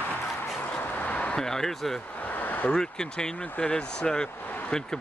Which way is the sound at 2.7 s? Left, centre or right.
Centre.